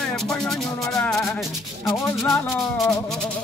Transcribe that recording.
Ponyo nyunora, awo zalo.